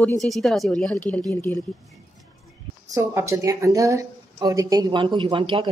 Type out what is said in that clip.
2 दिन से इसी तरह से हो रही है, हल्की हल्की हल्की हल्की। सो अब चलते हैं अंदर और देखते हैं युवान को, युवान क्या कर।